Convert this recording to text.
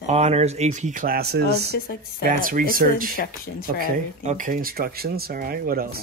Honors, AP classes, Oh, it's just like advanced research. It's instructions for everything. Okay, instructions. All right, what else?